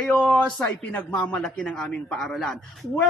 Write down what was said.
Sa ipinagmamalaki ng aming paaralan. Well,